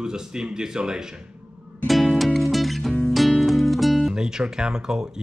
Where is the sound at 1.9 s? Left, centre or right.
Centre.